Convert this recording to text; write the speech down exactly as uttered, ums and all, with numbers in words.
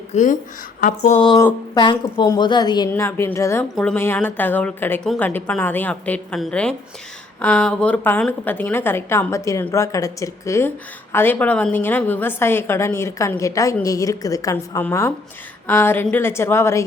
இருக்குது. அப்போது பேங்க்கு போகும்போது அது என்ன அப்படின்றத முழுமையான தகவல் கிடைக்கும். கண்டிப்பாக நான் அதையும் அப்டேட் பண்ணுறேன். ஒரு பவுனுக்கு பார்த்திங்கன்னா கரெக்டாக ஐம்பத்தி ரெண்டு ரூபா கிடச்சிருக்கு. அதே போல் வந்திங்கன்னா விவசாய கடன் இருக்கான்னு கேட்டால் இங்கே இருக்குது கன்ஃபார்மாக. ரெண்டு லட்ச ரூபா வரை.